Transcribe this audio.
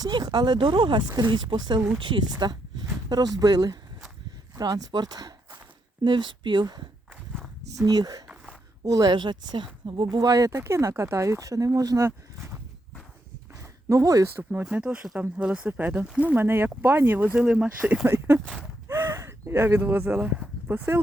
Сніг, але дорога скрізь по селу чиста. Розбили транспорт. Не вспів сніг улежаться. Бо буває таке накатають, що не можна ногою ступнути, не то, що там велосипедом. Ну, мене як пані возили машиною. Я відвозила посилку.